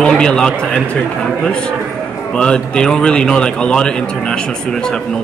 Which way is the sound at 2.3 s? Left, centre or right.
Centre.